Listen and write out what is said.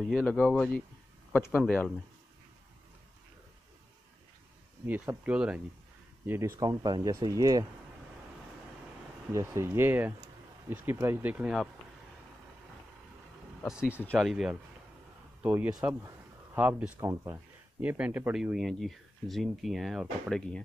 ये लगा हुआ जी 55 रियाल में। ये सब ट्राउज़र हैं जी, ये डिस्काउंट पर हैं। जैसे ये है, जैसे ये है, इसकी प्राइस देख लें आप 80 से 40 रियाल। तो ये सब हाफ डिस्काउंट पर है। ये पैंटें पड़ी हुई हैं जी, जीन की हैं और कपड़े की हैं।